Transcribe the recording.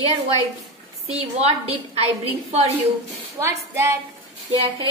Dear wife, see what did I bring for you? What's that? A